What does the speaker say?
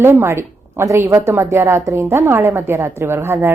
ಮಾಡಿ. ಅಂದರೆ ಇವತ್ತು ಮಧ್ಯರಾತ್ರಿಯಿಂದ ನಾಳೆ ಮಧ್ಯರಾತ್ರಿವರೆಗೂ 12.